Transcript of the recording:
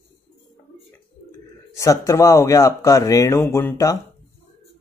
17वां हो गया आपका रेणुगुंटा।